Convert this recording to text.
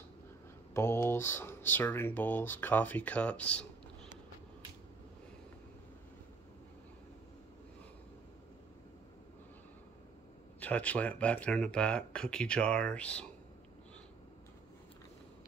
Bowls, serving bowls, coffee cups. Touch lamp back there in the back, cookie jars.